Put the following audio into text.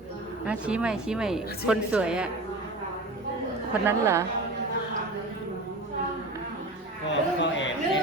อ่ะชี้ใหม่ชี้ใหม่คนสวยอ่ะ คนนั้นเหรอ ก็แอบ